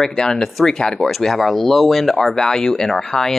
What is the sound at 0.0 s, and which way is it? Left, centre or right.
Speech, centre.